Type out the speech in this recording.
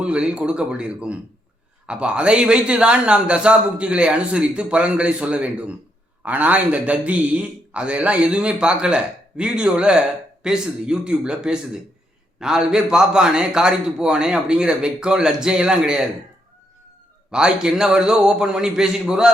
நூல்களில் கொடுக்கப்பட்டிருக்கும். அப்போ அதை வைத்து தான் நாம் தசாபுக்திகளை அனுசரித்து பலன்களை சொல்ல வேண்டும். ஆனால் இந்த தத்தி அதையெல்லாம் எதுவுமே பார்க்கல. வீடியோவில் பேசுது, யூடியூப்பில் பேசுது. 4 பேர் பார்ப்பானே, காரி துப்புவானே அப்படிங்கிற வெக்கம் லஜ்ஜையெல்லாம் கிடையாது. வாய்க்கு என்ன வருதோ ஓப்பன் பண்ணி பேசிட்டு போகிறோம்.